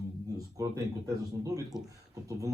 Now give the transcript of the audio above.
Коротеньку тезисну довідку. Тобто воно.